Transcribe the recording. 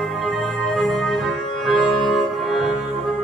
(no speech)